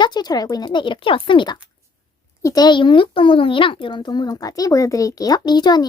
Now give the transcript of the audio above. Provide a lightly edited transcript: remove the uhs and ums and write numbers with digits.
지하철 알고 있는데 이렇게 왔습니다. 이제 66 도무송이랑 이런 도무송까지 보여드릴게요. 리주아님.